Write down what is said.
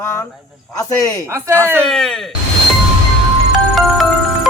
আছে। আছে।